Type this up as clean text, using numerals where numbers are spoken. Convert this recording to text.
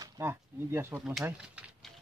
Nah, ini dia Sobat Bonsai.